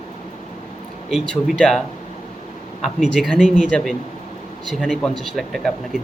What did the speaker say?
এই ছবিটা আপনি যেখানেই নিয়ে যাবেন সেখানেই 50 লাখ টাকা আপনাকে।